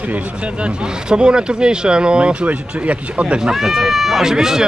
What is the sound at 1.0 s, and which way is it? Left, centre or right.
Speech, right.